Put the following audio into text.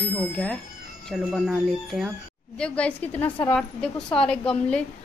हो गया है, चलो बना लेते हैं अब। देखो गाइस कितना शरारत, देखो सारे गमले।